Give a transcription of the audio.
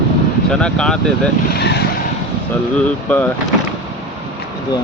ಚೆನ್ನಾಗಿ ಕಾಣ್ತಿದೆ ಸ್ವಲ್ಪ ಇದು.